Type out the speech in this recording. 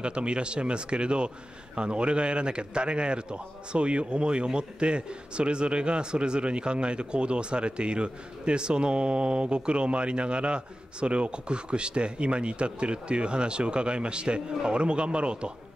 方もいらっしゃいますけれど、俺がやらなきゃ誰がやると、そういう思いを持ってそれぞれがそれぞれに考えて行動されている。で、そのご苦労もありながらそれを克服して今に至っているっていう話を伺いまして、俺も頑張ろうと。